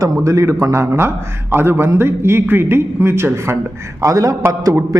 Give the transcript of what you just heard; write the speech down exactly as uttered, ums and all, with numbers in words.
முதலீடு பண்ணாங்கன்னா அது வந்து equity mutual fund. அதில் பத்து உட்பிரிவு.